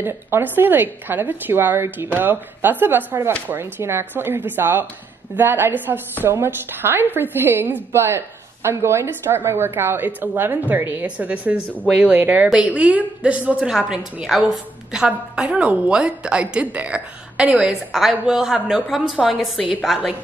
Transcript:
Honestly, like kind of a 2-hour devo. That's the best part about quarantine. I accidentally read this out, that I just have so much time for things, but I'm going to start my workout. It's 11:30, so this is way later. Lately, this is what's been happening to me. I will have, I don't know what I did there. Anyways, I will have no problems falling asleep at like